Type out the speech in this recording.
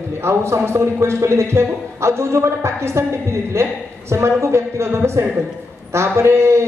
ଆଉ ସମସ୍ତଙ୍କୁ ରିକ୍ୱେଷ୍ଟ କଲି ଦେଖିବାକୁ। ଆଉ ଯେଉଁମାନେ ପାକିସ୍ତାନ ଡିପି ଦେଇଥିଲେ, ସେମାନଙ୍କୁ ବ୍ୟକ୍ତିଗତ ଭାବେ ସେଣ୍ଡ କଲି। ତାପରେ।